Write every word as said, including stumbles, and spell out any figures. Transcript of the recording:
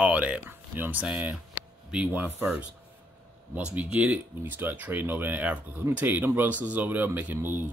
All that. You know what I'm saying? B one first. Once we get it, we need to start trading over there in Africa. 'Cause let me tell you, them brothers and sisters over there making moves.